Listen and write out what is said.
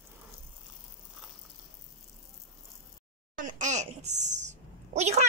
Ants. Well, you can't.